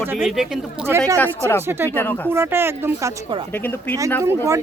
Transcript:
এটা কিন্তু পুরোটাই কাজ করা, সেটাই পুরোটাই একদম কাজ করা। এটা কিন্তু পিঠ না, একদম।